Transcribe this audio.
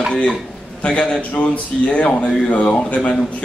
Avait Tagada Jones hier, on a eu André Manoukian.